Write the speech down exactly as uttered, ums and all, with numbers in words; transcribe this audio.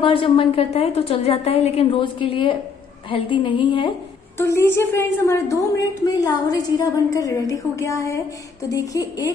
बार जब मन करता है तो चल जाता है, लेकिन रोज के लिए हेल्दी नहीं है। तो लीजिए फ्रेंड्स, हमारे दो मिनट में लाहौरी जीरा बनकर रेडी हो गया है। तो देखिए एक।